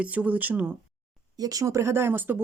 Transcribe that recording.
Цю величину. Якщо ми пригадаємо з тобою.